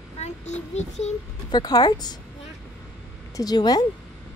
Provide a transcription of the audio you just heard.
On Evie team. For cards? Yeah. Did you win?